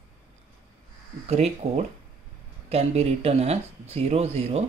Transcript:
Gray code can be written as 00.